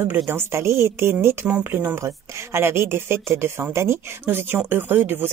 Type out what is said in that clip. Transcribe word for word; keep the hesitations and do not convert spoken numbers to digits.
D'installer étaient nettement plus nombreux. À la veille des fêtes de fin d'année, nous étions heureux de vous